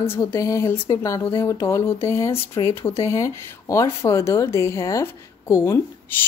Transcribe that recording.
होते हैं, हिल्स पे प्लांट होते हैं, वो टॉल होते हैं, स्ट्रेट होते हैं और further they have cone.